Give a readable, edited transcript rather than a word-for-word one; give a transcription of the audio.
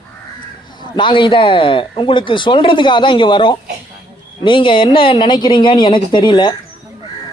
நாங்கள் இதை உங்களுக்கு சொல்கிறதுக்காக தான் இங்கே வரோம். நீங்கள் என்ன நினைக்கிறீங்கன்னு எனக்கு தெரியல.